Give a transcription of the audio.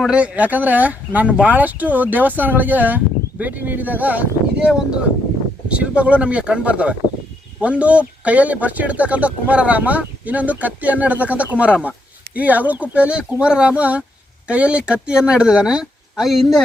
ನೋಡ್ರಿ, ಯಾಕಂದರೆ ನಾನು ಭಾಳಷ್ಟು ದೇವಸ್ಥಾನಗಳಿಗೆ ಭೇಟಿ ನೀಡಿದಾಗ ಇದೇ ಒಂದು ಶಿಲ್ಪಗಳು ನಮಗೆ ಕಂಡು ಬರ್ತವೆ. ಒಂದು ಕೈಯಲ್ಲಿ ಬರ್ಚಿ ಹಿಡ್ತಕ್ಕಂಥ ಕುಮಾರರಾಮ, ಇನ್ನೊಂದು ಕತ್ತಿಯನ್ನು ಹಿಡ್ತಕ್ಕಂಥ ಕುಮಾರರಾಮ. ಈ ಅಗಳಕುಪ್ಪೆಯಲ್ಲಿ ಕುಮಾರರಾಮ ಕೈಯಲ್ಲಿ ಕತ್ತಿಯನ್ನು ಹಿಡಿದಿದ್ದಾನೆ. ಹಾಗೆ ಹಿಂದೆ.